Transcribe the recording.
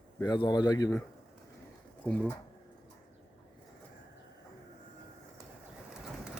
Beyaz alaca gibi. Kumru.